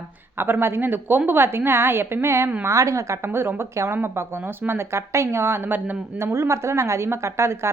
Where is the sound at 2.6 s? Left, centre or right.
Right.